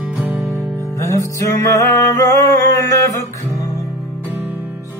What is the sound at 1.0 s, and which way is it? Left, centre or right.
Music, left.